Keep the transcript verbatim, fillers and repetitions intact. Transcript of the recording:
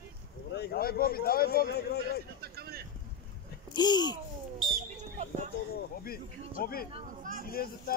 Давай, Боби, давай, Боби! Боби, Боби, силе за.